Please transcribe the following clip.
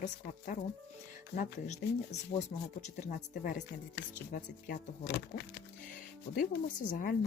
Розклад Таро на тиждень з 8 по 14 вересня 2025 року. Подивимося загальну.